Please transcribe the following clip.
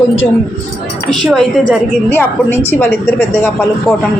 కొంచెం ఇష్యూ అయితే జరిగింది. అప్పటి నుంచి వాళ్ళిద్దరు పెద్దగా పలుక్కోవటం.